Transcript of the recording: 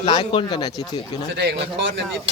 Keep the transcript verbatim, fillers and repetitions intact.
หลายคนก็น่าสิถืกอยู่นะ แสดงละครอันนี้.